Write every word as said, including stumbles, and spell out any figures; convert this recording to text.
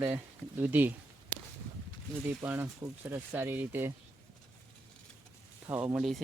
દૂધી દૂધી પણ ખૂબ સરસ સારી રીતે થવા માંડી છે.